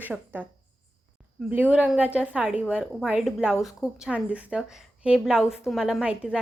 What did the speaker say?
शकतात. ब्ल्यू रंगाच्या साडीवर व्हाईट ब्लाऊज खूप छान दिसतं. हे ब्लाऊज तुम्हाला माहितीच.